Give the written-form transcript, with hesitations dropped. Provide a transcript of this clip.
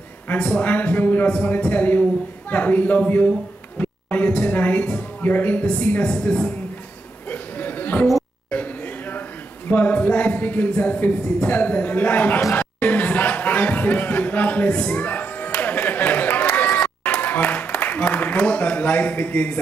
And so, Andrew, we just want to tell you that we love you. We honor you tonight. You're in the senior citizen group. But life begins at 50. Tell them life begins at 50. God bless you. On the note that life begins